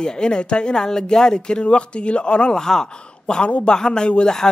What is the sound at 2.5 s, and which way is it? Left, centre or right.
Speech, centre.